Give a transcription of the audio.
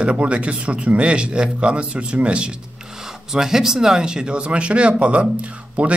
Buradaki sürtünmeye eşit. FK'nın sürtünme eşit. O zaman hepsinde aynı şeydi. O zaman şöyle yapalım. Burada.